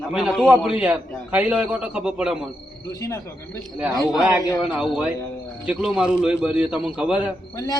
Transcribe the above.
અમે નતું વાપર્યું યાર, ખાઈ લો એક તો ખબર પડે મને. ડોશીના શોખીન બસ. એટલે આવું હોય આગેવાન, આવું હોય? કેટલું મારું લોહી ભર્યું તમને ખબર હે? પણ લ્યા.